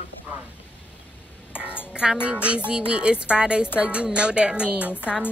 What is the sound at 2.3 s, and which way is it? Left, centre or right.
Speech, right.